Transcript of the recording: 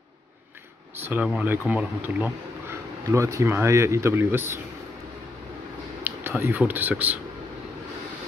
السلام عليكم ورحمة الله. دلوقتي معايا EWS بتاع E46.